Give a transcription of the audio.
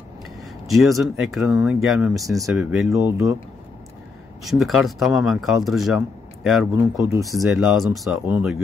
Cihazın ekranının gelmemesinin sebebi belli oldu. Şimdi kartı tamamen kaldıracağım. Eğer bunun kodu size lazımsa onu da